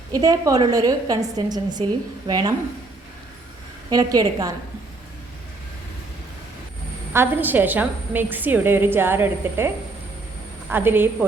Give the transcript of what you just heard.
ഇതേപോലുള്ളൊരു കൺസിസ്റ്റൻസിയിൽ വേണം ഇളക്കിയെടുക്കാൻ. അതിനുശേഷം മിക്സിയുടെ ഒരു ജാർ എടുത്തിട്ട് അതിൽ ഈ